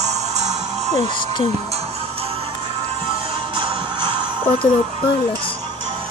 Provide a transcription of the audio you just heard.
Cuatro palas.